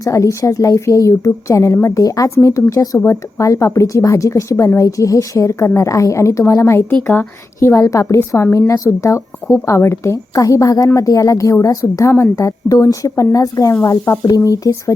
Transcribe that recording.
अलिशाज life या YouTube चॅनलमध्ये आज मी तुमच्यासोबत वालपापडीची भाजी कशी बनवायची हे शेअर करणार आहे. आणि तुम्हाला माहिती का, ही वालपापडी स्वामींना सुद्धा खूप आवडते. काही भागांमध्ये याला घेवडा सुद्धा म्हणतात. 250 ग्रॅम वालपापडी मी इथे स्वच्छ